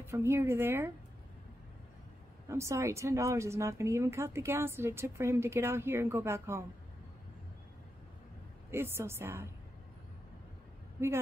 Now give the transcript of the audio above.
From here to there, I'm sorry, $10 is not going to even cut the gas that it took for him to get out here and go back home. It's so sad. We got